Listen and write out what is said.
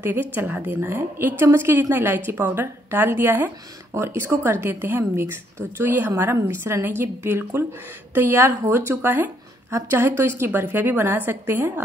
हुए चला देना है। 1 चम्मच के जितना इलायची पाउडर डाल दिया है और इसको कर देते हैं मिक्स। तो जो ये हमारा मिश्रण है ये बिल्कुल तैयार हो चुका है। आप चाहे तो इसकी बर्फियाँ भी बना सकते हैं।